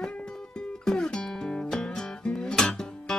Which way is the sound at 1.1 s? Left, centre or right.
Centre.